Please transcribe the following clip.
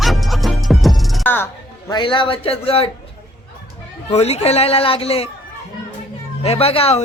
महिला बचत गट होली खेळायला लागले. हे बघा.